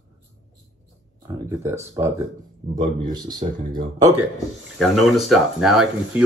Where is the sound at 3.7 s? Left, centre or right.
Right.